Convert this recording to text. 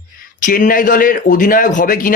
চেন্নাই দলের অধিনায়ক হবে কিনা।